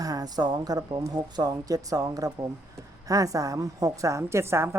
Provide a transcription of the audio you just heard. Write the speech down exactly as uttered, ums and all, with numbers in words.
ห้าสองครับผมหกสองเจ็ดสองครับผมห้าสามหกสามเจ็ดสาม